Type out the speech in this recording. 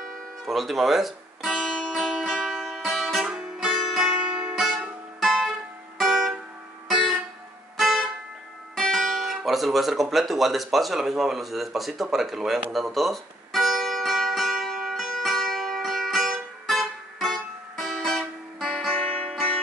Por última vez. Ahora se lo voy a hacer completo, igual despacio, a la misma velocidad, despacito, para que lo vayan juntando todos.